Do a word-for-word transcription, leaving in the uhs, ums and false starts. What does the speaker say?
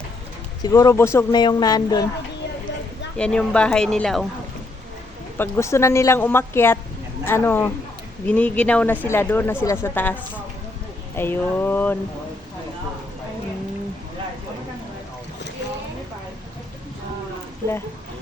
Siguro busog na yung nandun. Yan yung bahay nila, oh. Pag gusto na nilang umakyat, ano, giniginaw na sila, doon na sila sa taas. Ayun. Mm. La.